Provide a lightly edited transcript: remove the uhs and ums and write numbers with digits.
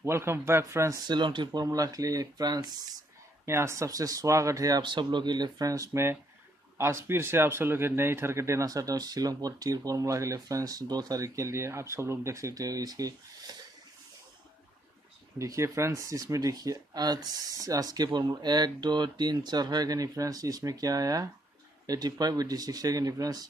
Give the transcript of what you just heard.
Welcome back friends, Shillong Teer formula के लिए friends मैं आज सबसे स्वागत है आप सब लोग के लिए। फ्रेंड्स मैं आज फिर से आप सब लोग के नई टारगेट देना चाहता हूँ शिलोंग पर तीर फॉर्मूला के लिए। फ्रेंड्स 2 तारीख के लिए आप सब लोग देख सकते हो इसके। देखिए फ्रेंड्स, इसमें देखिए आज के फॉर्मूला 1 2 3 4 है कि नहीं फ्रेंड्स। इसमें क्या आया 85 86 है कि नहीं फ्रेंड्स।